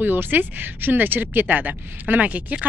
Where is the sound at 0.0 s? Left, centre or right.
Right.